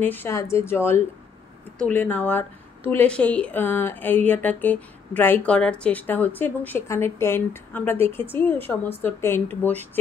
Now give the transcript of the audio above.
সাহায্যে জল তুলে নেওয়ার, তুলে সেই এরিয়াটাকে ড্রাই করার চেষ্টা হচ্ছে। এবং সেখানে টেন্ট আমরা দেখেছি, সমস্ত টেন্ট বসছে।